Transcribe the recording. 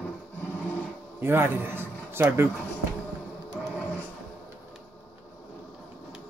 You're out of this. Sorry, Boop.